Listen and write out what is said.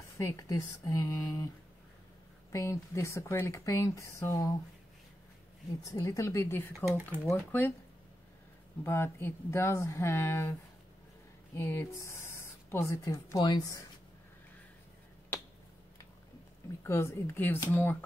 Thick this paint, this acrylic paint, so it's a little bit difficult to work with, but it does have its positive points because it gives more.